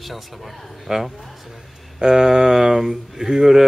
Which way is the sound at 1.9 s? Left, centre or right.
Right.